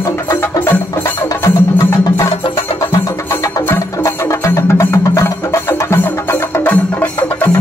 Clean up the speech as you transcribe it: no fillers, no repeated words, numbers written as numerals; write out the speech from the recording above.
(no speech)